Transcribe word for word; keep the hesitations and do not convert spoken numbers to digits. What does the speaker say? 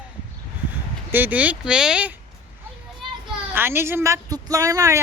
Dedik ve anneciğim, bak dutlar var.